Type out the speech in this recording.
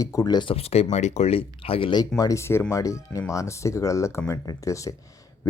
ಈ ಕೂಡಲೇ ಸಬ್ಸ್ಕ್ರೈಬ್ ಮಾಡಿಕೊಳ್ಳಿ, ಹಾಗೆ ಲೈಕ್ ಮಾಡಿ, ಶೇರ್ ಮಾಡಿ, ನಿಮ್ಮ ಅನಿಸಿಕೆಗಳೆಲ್ಲ ಕಮೆಂಟ್ ತಿಳಿಸಿ.